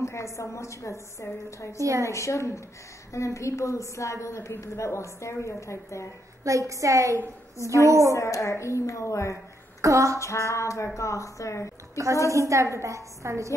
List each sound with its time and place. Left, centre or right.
0.0 s a woman's voice: left
1.8 s a woman's voice: right
2.0 s a woman's voice: left
6.4 s a woman's voice: right
8.1 s a woman's voice: left
9.8 s a sound: right
10.1 s a woman's voice: left
12.3 s a woman's voice: right